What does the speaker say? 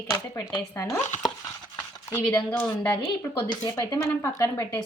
అయితే పెట్టేస్తాను. ఈ విధంగా ఉండాలి. ఇప్పుడు కొద్దిసేపు అయితే మనం పక్కన పెట్టేస్తాం.